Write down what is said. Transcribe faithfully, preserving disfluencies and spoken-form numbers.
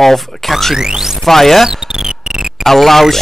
of catching fire allows